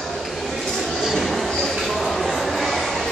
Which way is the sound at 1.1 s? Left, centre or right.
Centre.